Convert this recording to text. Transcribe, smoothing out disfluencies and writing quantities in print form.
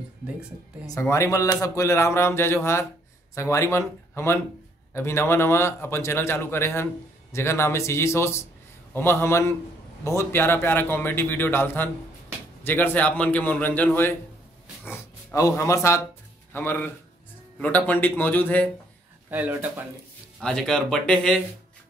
देख सकते हैं। संगवारी मन ला सबको राम राम, जय जोहार। संगवारी मन, हमन अभी नवा नवा अपन चैनल चालू करे हन, जेकर नाम है सीजी सोस। ओमा हमन बहुत प्यारा प्यारा कॉमेडी वीडियो डालथन, जेकर से आप मन के मनोरंजन होए। और हमार साथ हमर लोटा पंडित मौजूद है। लोटा पंडित। आज एकर बर्थडे है।